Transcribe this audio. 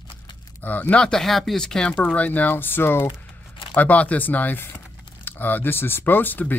Not the happiest camper right now, so I bought this knife. This is supposed to be.